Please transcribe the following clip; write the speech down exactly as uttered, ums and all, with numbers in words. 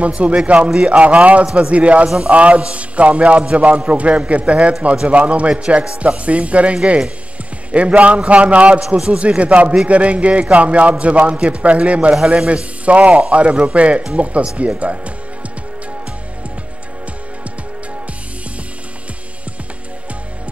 मंसूबे का अमली आगाज। वज़ीर आज़म आज कामयाब जवान प्रोग्राम के तहत नौजवानों में चेक्स तकसीम करेंगे। इमरान खान आज खुसूसी खिताब भी करेंगे। कामयाब जवान के पहले मरहले में सौ अरब रुपए मुख्तस किए गए हैं।